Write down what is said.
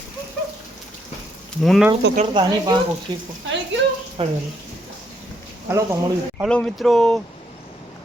હુનર તો કરતા નહીં, પણ કોક શીખો. હાલો તો મળ્યું. હાલો મિત્રો.